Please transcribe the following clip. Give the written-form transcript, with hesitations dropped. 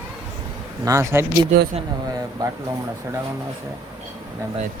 નાશ આપી દીધો છે ને હવે બાટલો હમણાં ચડાવવાનો છે. અને ભાઈ.